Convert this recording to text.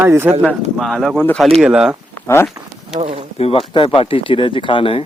नाही दिसत ना, आला कोणता खाली गेला. हा, तुम्ही बघताय पाठी चिऱ्याची खाण आहे.